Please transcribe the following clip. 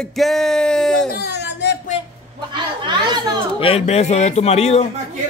¿Qué? Yo nada gané, pues. El beso de tu marido.